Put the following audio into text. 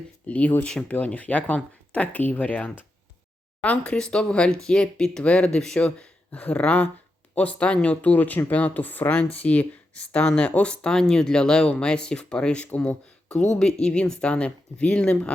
Лігу чемпіонів. Як вам такий варіант? Сам Крістоф Гальтьє підтвердив, що гра останнього туру чемпіонату Франції стане останньою для Лео Мессі в паризькому клубі, і він стане вільним.